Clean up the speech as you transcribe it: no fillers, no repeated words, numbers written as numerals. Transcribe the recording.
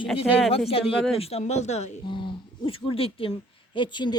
Şimdi Ete, de bak peştemalı. Peştemal da uçkur diktim. Hiç şimdi.